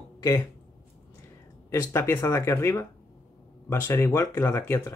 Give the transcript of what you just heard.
Que esta pieza de aquí arriba va a ser igual que la de aquí atrás.